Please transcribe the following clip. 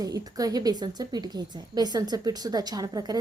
इतकं हे बेसनचं पीठ घ्यायचं आहे. बेसनचं पीठ सुद्धा छान प्रकारे.